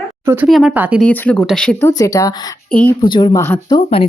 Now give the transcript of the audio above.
প্রথমে আমার পাতে দিয়েছিল গোটা সেদ্ধ, যেটা এই পুজোর মাহাত্ম্য, মানে।